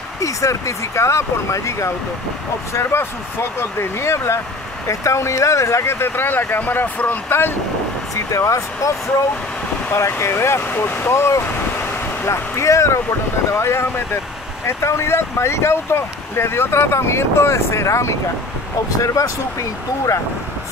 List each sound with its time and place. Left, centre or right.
0.2 s speech: left
2.7 s speech: left
8.1 s speech: left
9.9 s speech: left
10.6 s speech: left
18.9 s speech: left